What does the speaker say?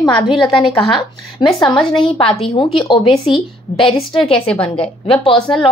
माधवी लता ने कहा, मैं समझ नहीं पाती हूँ कि ओवैसी बैरिस्टर कैसे बन गए, वह पर्सनल लॉ।